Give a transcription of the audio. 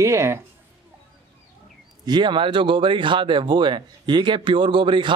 ये है, ये हमारे जो गोबर की खाद है वो है। ये क्या प्योर गोबर की खाद।